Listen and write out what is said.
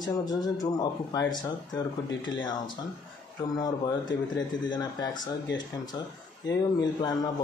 जुन जुन room occupied छ त्योहरूको detail यहाँ आउँछन्। रुम नम्बर भयो, त्योभित्र यति यतिजना प्याक छ, गेस्ट नेम छ। यही हो मिल प्लानमा।